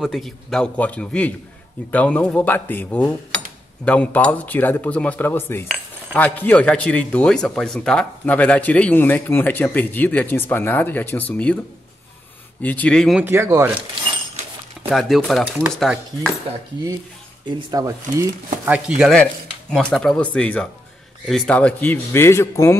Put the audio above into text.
Vou ter que dar o corte no vídeo, então não vou bater, vou dar um pause, tirar, depois eu mostro pra vocês. Aqui, ó, já tirei dois, ó, pode juntar. Na verdade, tirei um, né, que um já tinha perdido, já tinha espanado, já tinha sumido. E tirei um aqui agora. Cadê o parafuso? Tá aqui, tá aqui. Ele estava aqui. Aqui, galera, vou mostrar pra vocês, ó. Ele estava aqui, veja como